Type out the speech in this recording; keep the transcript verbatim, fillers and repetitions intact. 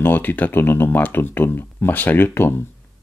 Νότητα των ονομάτων των Μασσαλιωτών.